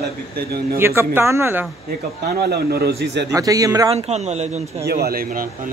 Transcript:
बिकता है जो ये कप्तान वाला, ये कप्तान वाला और नौरोजी ज़्यादा। अच्छा, ये इमरान खान वाला है जो ये वाला इमरान खान।